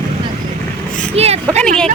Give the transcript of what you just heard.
ಬೊಕ.